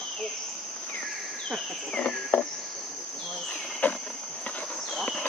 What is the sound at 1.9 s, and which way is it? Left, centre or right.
Cricket, left.